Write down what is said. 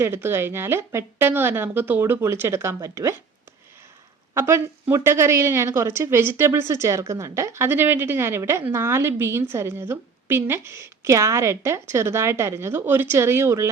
എടുത്തു കഴിഞ്ഞാൽ പെട്ടെന്ന് തന്നെ നമുക്ക് തോട് പൊളിച്ചെടുക്കാൻ പറ്റുമേ. അപ്പം മുട്ടക്കറിയിൽ ഞാൻ കുറച്ച് വെജിറ്റബിൾസ് ചേർക്കുന്നുണ്ട്. അതിന് വേണ്ടിയിട്ട് ഞാനിവിടെ 4 ബീൻസ് അരിഞ്ഞതും പിന്നെ ക്യാരറ്റ് ചെറുതായിട്ട് അരിഞ്ഞതും ഒരു ചെറിയ.